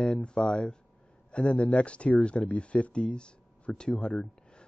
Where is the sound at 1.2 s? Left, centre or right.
Left.